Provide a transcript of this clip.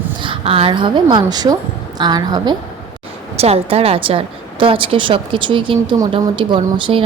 আর হবে মাংস, আর হবে চালতার আচার। তো আজকে সব কিছুই কিন্তু মোটামুটি বরমশাই।